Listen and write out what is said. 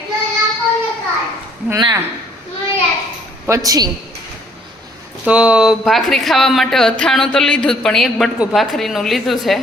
ના, પછી તો ભાખરી ખાવા માટે અથાણું તો લીધું જ, પણ એક બટકું ભાખરીનું લીધું છે.